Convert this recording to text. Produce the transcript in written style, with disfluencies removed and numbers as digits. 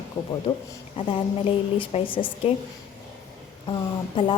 ಹಾಕ್ಕೋಬೋದು. ಅದಾದಮೇಲೆ ಇಲ್ಲಿ ಸ್ಪೈಸಸ್ಗೆ ಪಲಾವ್.